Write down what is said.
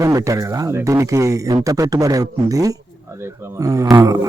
పెట్టారు కదా, దీనికి ఎంత పెట్టుబడి అవుతుంది?